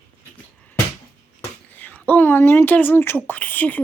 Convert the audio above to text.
Oğlum annemin telefonu çok kötü çekiyor.